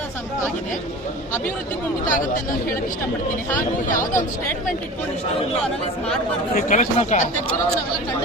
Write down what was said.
ಆಗಿದೆ. ಅಭಿವೃದ್ಧಿ ಕುಂಠಿತ ಆಗುತ್ತೆ ಅನ್ನೋದು ಹೇಳಕ್ ಇಷ್ಟಪಡ್ತೀನಿ. ಹಾಗೂ ಯಾವುದೋ ಒಂದು ಸ್ಟೇಟ್ಮೆಂಟ್ ಇಟ್ಕೊಂಡು ಇಷ್ಟೊಂದು ಅನಲೈಸ್ ಮಾಡಬಾರ್ದು. ಅದು ತೆಗ್ದಿರೋದು ನಾವೆಲ್ಲ.